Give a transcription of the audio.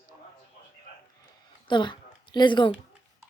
Dobra, let's go.